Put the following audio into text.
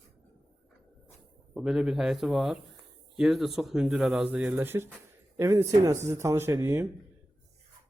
Belə bir həyəti var. Yeri də çox hündür ərazidə yerləşir. Evin içi ilə sizi tanış eləyim.